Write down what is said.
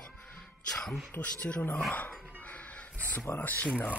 ちゃんとしてるな。素晴らしいな。